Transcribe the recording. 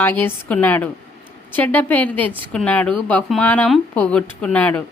లాగేసుకున్నాడు, చెడ్డ పేరు తెచ్చుకున్నాడు, బహుమానం పోగొట్టుకున్నాడు.